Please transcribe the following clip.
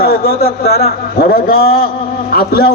उगवता तारा. हे बघा, आपल्या.